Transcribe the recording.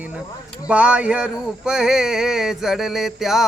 बाह्य रूप हे जडले त्या.